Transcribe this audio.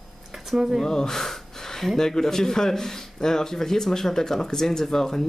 Kannst du mal sehen. Wow. Hä? Na gut, auf jeden Fall hier zum Beispiel habt ihr gerade noch gesehen, sind wir auch in